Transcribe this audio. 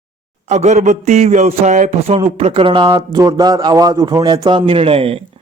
अगरबत्ती व्यवसाय फसवणूक प्रकरणात जोरदार आवाज उठवण्याचा निर्णय.